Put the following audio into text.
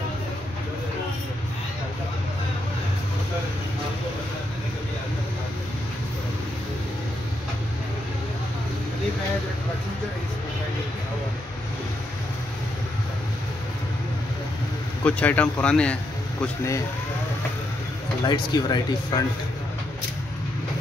कुछ आइटम पुराने हैं, कुछ नए हैं। लाइट्स की वैरायटी फ्रंट।